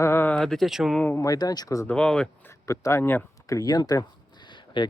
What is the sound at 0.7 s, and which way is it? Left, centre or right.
Speech, centre.